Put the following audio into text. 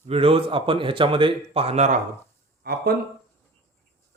Videos आपण ह्याच्यामध्ये पाहणार आहोत. आपण.